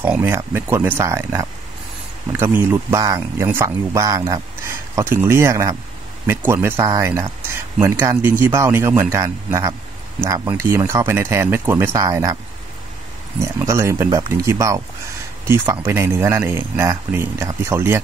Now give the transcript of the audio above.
ของไหมครับเม็ดกรวดเม็ดทรายนะครับ มันก็มีหลุดบ้างยังฝังอยู่บ้างนะครับเขาถึงเรียกนะครับ เม็ดกรวดเม็ดทรายนะครับ เหมือนกันดินขี้เบ้านี่ก็เหมือนกันนะครับ บางทีมันเข้าไปในแทนเม็ดกรวดเม็ดทรายนะครับ เนี่ยมันก็เลยเป็นแบบดินขี้เบ้า ที่ฝังไปในเนื้อนั่นเองนะนี่นะครับที่เขาเรียก